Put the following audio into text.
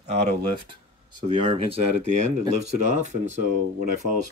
Auto lift. So the arm hits that at the end, it lifts it off, and so when I fall asleep.